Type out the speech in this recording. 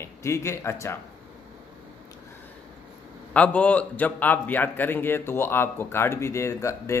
ठीक है। अच्छा, अब जब आप याद करेंगे तो वो आपको कार्ड भी दे।